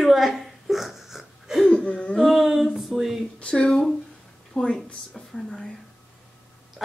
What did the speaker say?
Like, oh, sleep. 2 points for Naya.